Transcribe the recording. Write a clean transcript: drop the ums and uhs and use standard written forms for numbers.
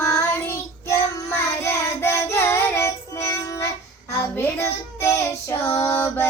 മാണിക്യം മരതകരത്നങ്ങൾ അവിടുത്തെ ശോഭ.